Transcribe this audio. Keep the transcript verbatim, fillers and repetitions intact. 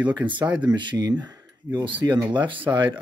You look inside the machine, you'll see on the left side.